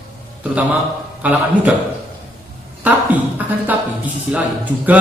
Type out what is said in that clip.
Terutama kalangan muda. Tapi, akan tetapi di sisi lain juga